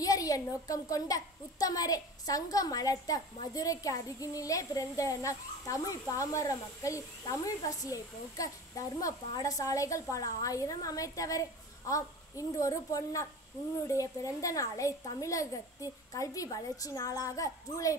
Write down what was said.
உயரிய நோக்கம் கொண்ட உத்தமரே, சங்கம் வளர்த்த மதுரைக்கு அருகினிலே பிறந்த நாள் தமிழ் பாமர மக்களின் தமிழ் பசியை போக்க தர்ம பாடசாலைகள் பல ஆயிரம் அமைத்தவரே. ஆம், இன்று ஒரு பொன்னாள். உன்னுடைய பிறந்த நாளை தமிழகத்தின் கல்வி வளர்ச்சி நாளாக ஜூலை.